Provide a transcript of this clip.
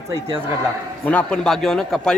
इतिहास घडला म्हणून आपण भाग्यवान कपाळी.